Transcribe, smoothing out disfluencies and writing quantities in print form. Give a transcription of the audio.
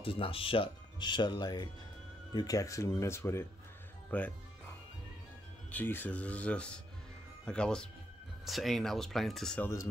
Is not shut like you can actually mess with it. But Jesus, it's just like I was saying, I was planning to sell this.